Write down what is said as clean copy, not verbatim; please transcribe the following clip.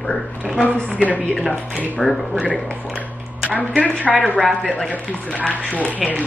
I don't know if this is gonna be enough paper, but we're gonna go for it. I'm gonna try to wrap it like a piece of actual candy.